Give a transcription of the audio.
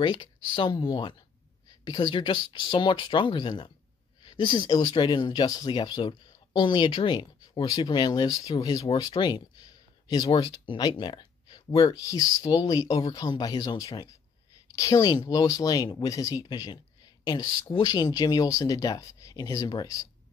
Break someone, because you're just so much stronger than them. This is illustrated in the Justice League episode, Only a Dream, where Superman lives through his worst dream, his worst nightmare, where he's slowly overcome by his own strength, killing Lois Lane with his heat vision, and squishing Jimmy Olsen to death in his embrace.